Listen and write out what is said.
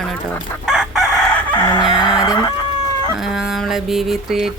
കേട്ടോ. അപ്പം ഞാൻ ആദ്യം നമ്മളെ BV 38.